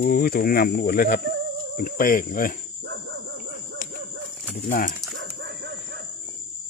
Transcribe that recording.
ยตัวงามลวดเลยครับเป็นเป้งเลย ปลาดุกหน้า